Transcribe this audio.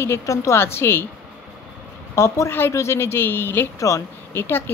electron তো আছেই, অপর হাইড্রোজেনে যে এই ইলেকট্রন, এটাকে